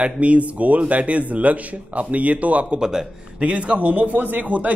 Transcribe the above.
That means goal, that is लक्ष्य, आपने ये तो आपको पता है। लेकिन इसका होमोफोन्स एक होता है।